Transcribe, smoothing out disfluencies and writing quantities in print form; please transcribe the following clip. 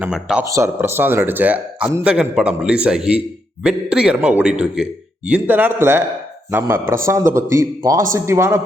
நம்ம top star Prashanth நடித்த அந்தகன் படம் ரிலீஸ் ஆகி வெற்றிகரமாக ஓடிட்டு இருக்கு. இந்த நேரத்தில் நம்ம பிரசாந்தை பற்றி பாசிட்டிவான